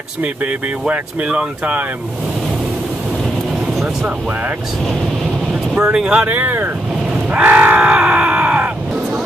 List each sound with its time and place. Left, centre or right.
0.2 s speech: right
5.8 s speech: centre
7.2 s a sound: right